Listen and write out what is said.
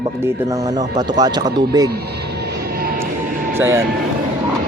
Dito ng ano, patuka at saka tubig. So ayan.